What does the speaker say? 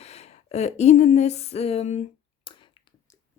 Inny z.